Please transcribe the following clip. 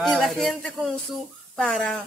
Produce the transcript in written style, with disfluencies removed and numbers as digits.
Y la gente con su para.